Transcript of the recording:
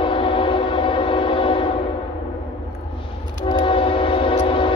(no speech)